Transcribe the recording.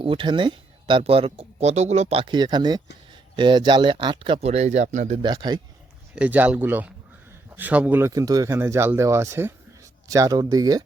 উঠে নেই, তারপর কতগুলো পাখি এখানে জালে আটকা পড়ে, এই যে আপনাদের দেখাই, এই জালগুলো সবগুলো কিন্তু এখানে জাল দেওয়া আছে চারোদিকে।